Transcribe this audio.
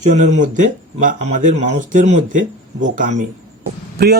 জনের মধ্যে বা আমাদের মানুষদের মধ্যে বোকামি। প্রিয়।